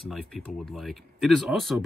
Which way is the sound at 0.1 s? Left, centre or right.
Centre.